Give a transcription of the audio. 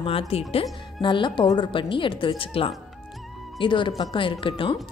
மாற்றிட்டு நல்லா பவுடர் பண்ணி எடுத்து வச்சுக்கலாம். இது ஒரு பக்கம் இருக்கட்டும்.